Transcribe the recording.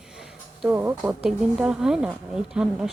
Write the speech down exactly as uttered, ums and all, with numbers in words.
তো প্রত্যেক দিন তো আর হয় না, এই ঠান্ডার।